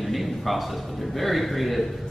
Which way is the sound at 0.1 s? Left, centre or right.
Centre.